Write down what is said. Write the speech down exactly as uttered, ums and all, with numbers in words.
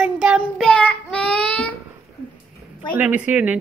I'm Batman. Wait. Let me see your ninja.